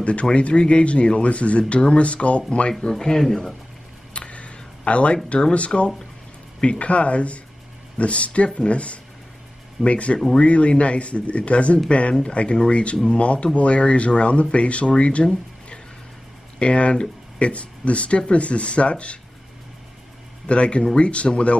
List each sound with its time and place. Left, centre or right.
0.0 s speech: left
2.9 s speech: centre
4.1 s a sound: left
6.6 s speech: left
16.5 s speech: left
20.4 s speech: left